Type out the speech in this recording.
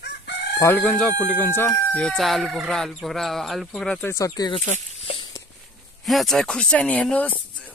फलेको हुन्छ, फुलेको हुन्छ। यो चाहिँ आलु पोखरा, आलु पोखरा, आलु पोखरा चाहिँ सकिएको छ। यहाँ चाहिँ खुर्सानी हेर्नुहोस्।